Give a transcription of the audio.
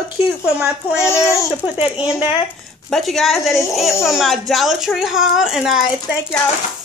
Cute for my planner to put that in there. But you guys, that is it for my Dollar Tree haul, and I thank y'all.